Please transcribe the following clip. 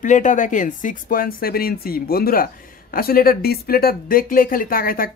ডিসপ্লেটা দেখেন 6.7 ইঞ্চি। বন্ধুরা আসলে এটা ডিসপ্লেটা দেখলে খালি তাকায় থাকতে।